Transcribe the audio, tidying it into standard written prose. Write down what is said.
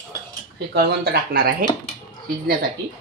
हे कळवंत टाकणार आहे शिजण्यासाठी.